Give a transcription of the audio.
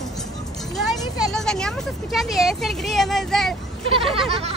No, dice, los veníamos escuchando y es el grillo, no es él.